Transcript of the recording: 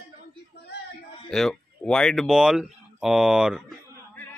Wide ball और।